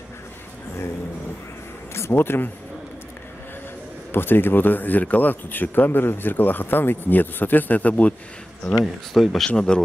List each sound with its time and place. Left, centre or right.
2.0 s speech: left
4.1 s speech: left
9.1 s speech: centre
9.7 s speech: centre